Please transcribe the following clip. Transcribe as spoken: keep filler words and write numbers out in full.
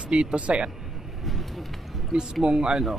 Dito sa mismong ano.